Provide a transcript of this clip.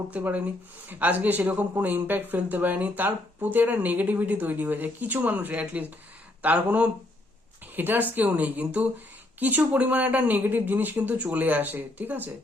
করতে পারেনি, আজকে সেরকম কোনো ইম্প্যাক্ট ফেলতে পারেনি, তার প্রতি একটা নেগেটিভিটি তৈরি হয়ে যায় কিছু মানুষের অ্যাটলিস্ট। তার কোনো হেটার্স কেউ নেই, কিন্তু কিছু পরিমাণে একটা নেগেটিভ জিনিস কিন্তু চলে আসে, ঠিক আছে।